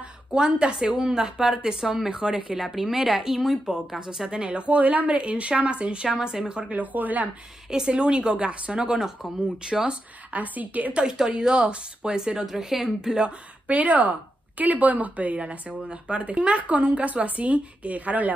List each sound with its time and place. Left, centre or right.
0.3 s speech: right
2.5 s speech: centre
4.3 s speech: right
4.6 s speech: right
6.0 s speech: centre
6.7 s speech: right
7.7 s speech: right
8.7 s speech: centre
10.3 s speech: right
10.9 s speech: right
12.4 s speech: centre
13.7 s speech: right